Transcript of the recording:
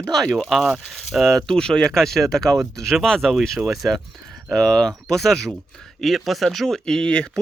А ту, що яка ще така от жива залишилася, посаджу. І посаджу, і.